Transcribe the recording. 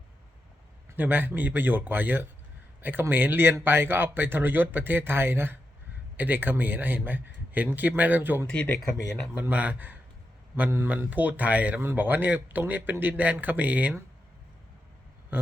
ใช่ไหมมีประโยชน์กว่าเยอะ ไอ้เขมรเรียนไปก็เอาไปทรยศประเทศไทยนะ ไอ้เด็กเขมรนะเห็นไหมเห็นคลิปไหมท่านผู้ชมที่เด็กเขมรนะมันมา มันพูดไทยนะมันบอกว่าเนี่ยตรงนี้เป็นดินแดนเขมร